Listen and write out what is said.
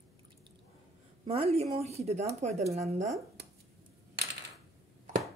Men limon hididan foydalandim.